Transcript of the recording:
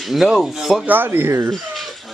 No, fuck out of here.